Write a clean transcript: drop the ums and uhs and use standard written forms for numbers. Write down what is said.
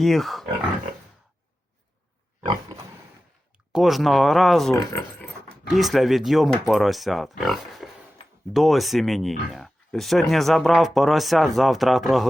Їх кожного разу після відйому поросят до осіменіння. Сьогодні забрав поросят, завтра.